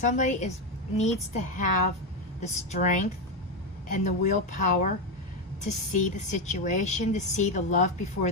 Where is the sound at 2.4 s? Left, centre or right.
Left.